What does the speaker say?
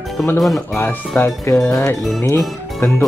Teman-teman, astaga, ini bentuk